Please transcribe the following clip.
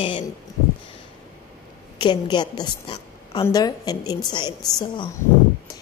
And can get the snack under and inside. So.